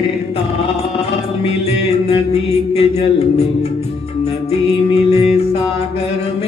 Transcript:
ताल मिले नदी के जल में, नदी मिले सागर में।